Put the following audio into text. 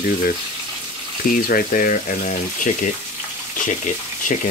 Do this. Peas right there, and then chicken.